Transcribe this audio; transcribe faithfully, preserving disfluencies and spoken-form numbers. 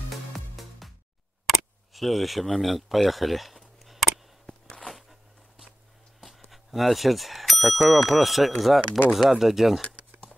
Следующий момент, поехали. Значит, какой вопрос был задан?